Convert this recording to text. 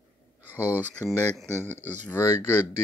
Hose connecting is very good.